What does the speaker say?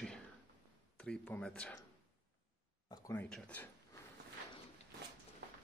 3,5 metra, ako ne i 4.